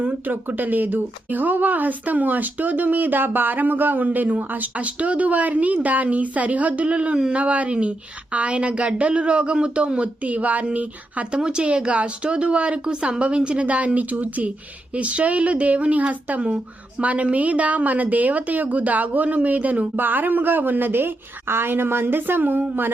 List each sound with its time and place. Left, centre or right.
0.0 s speech: right
20.0 s a woman's voice: right